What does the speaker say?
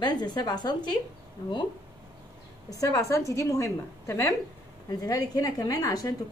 بنزل 7 سنتي اهو، ال7 سنتي دي مهمة، تمام. هنزلها لك هنا كمان عشان تكون.